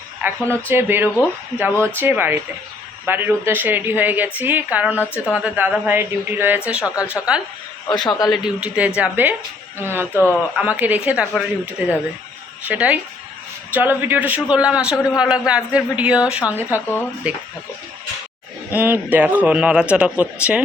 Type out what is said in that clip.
এখন হচ্ছে বেরোবো, যাব হচ্ছে বাড়িতে। বাড়ির উদ্দেশ্যে রেডি হয়ে গেছি, কারণ হচ্ছে তোমাদের দাদা ভাইয়ের ডিউটি রয়েছে সকাল সকাল, ও সকালে ডিউটিতে যাবে, তো আমাকে রেখে তারপরে ডিউটিতে যাবে, সেটাই। চলো ভিডিওটা শুরু করলাম, আশা করি ভালো লাগবে আজকের ভিডিও, সঙ্গে থাকো, দেখতে থাকো। দেখো নড়াচড়া করছে।